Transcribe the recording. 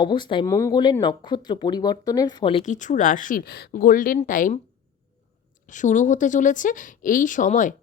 অবস্থায় মঙ্গলের নক্ষত্র পরিবর্তনের ফলে কিছু রাশির গোল্ডেন টাইম শুরু হতে চলেছে। এই সময়।